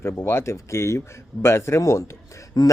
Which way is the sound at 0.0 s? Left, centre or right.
Left.